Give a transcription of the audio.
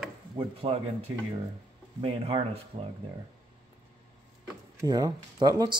Would plug into your main harness plug there. Yeah, that looks